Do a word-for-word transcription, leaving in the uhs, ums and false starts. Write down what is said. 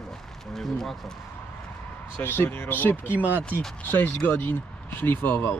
To nie zobaczą. sześć Szyb, godzin roboty. Szybki Mati sześć godzin szlifował.